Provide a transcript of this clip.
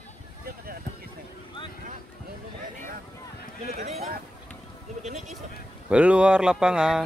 Keluar lapangan.